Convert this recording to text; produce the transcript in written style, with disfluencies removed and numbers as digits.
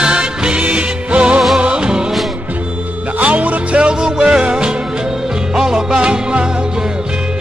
Before. Now I want to tell the world all about my girl.